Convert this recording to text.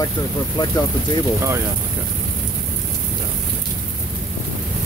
Reflect off the table. Oh yeah, okay. Yeah.